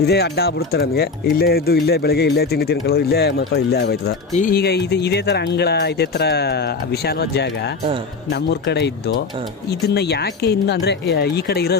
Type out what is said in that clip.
ಇದೇ ಅಡ್ಡ ಆಗ್ಬಿಡುತ್ತೆ ನಮಗೆ. ಇಲ್ಲೇ ಇದ್ದು, ಇಲ್ಲೇ ಬೆಳಗ್ಗೆ ಇಲ್ಲೇ ತಿಂಡಿ ತಿನ್ಕೊಳ್ಳೋದು, ಇಲ್ಲೇ ಮಕ್ಕಳು, ಇಲ್ಲೇ ಆಗೋಯ್ತದ. ಈಗ ಇದು ಇದೇ ತರ ಅಂಗಳ, ಇದೇ ತರ ವಿಶಾಲವಾದ ಜಾಗ ನಮ್ಮೂರ್ ಕಡೆ ಇದ್ದು, ಇದನ್ನ ಯಾಕೆ ಇನ್ನು ಅಂದ್ರೆ ಈ ಕಡೆ ಇರೋ.